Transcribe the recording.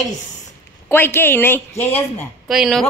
કોઈ કે નહીં. કે જ ને. કોઈ નો.